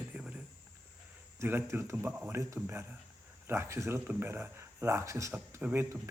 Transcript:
ದೇವರು. ಜಗತ್ತಿನ ತುಂಬ ಅವರೇ ತುಂಬ್ಯಾರ, ರಾಕ್ಷಸರು ತುಂಬ್ಯಾರ, ರಾಕ್ಷಸತ್ವವೇ ತುಂಬ್ಯಾರ.